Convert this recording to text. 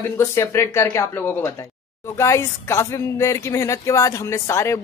अब इनको सेपरेट करके आप लोगों को बताएं। तो गाइस काफी देर की मेहनत के बाद हमने सारे।